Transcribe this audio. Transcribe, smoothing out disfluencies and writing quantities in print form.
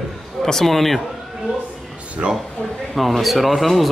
Passa a mão, Naninha. Cerol? Não, não é cerol já não usa.